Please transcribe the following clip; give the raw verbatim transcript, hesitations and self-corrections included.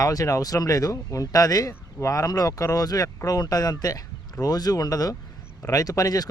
కావాల్సిన అవసరం లేదు. ఉంటుంది, వారంలో ఒక్కరోజు ఎక్కడో ఉంటుంది అంతే, రోజు ఉండదు. రైతు పని చేసుకు.